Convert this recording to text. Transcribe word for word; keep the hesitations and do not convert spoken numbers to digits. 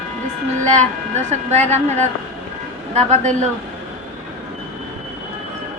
বিসমিল্লাহ। দর্শক ভাইরা, আপনারা দাবা দিল।